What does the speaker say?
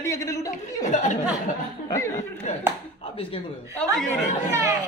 Dia kena ludah tu dia. Habis kamera. Habis kamera.